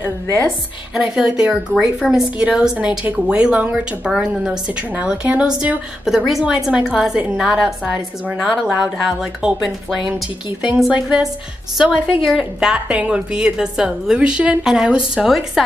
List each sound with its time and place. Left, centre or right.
0.9 s a woman's voice: centre
6.0 s a woman's voice: centre
10.9 s a woman's voice: centre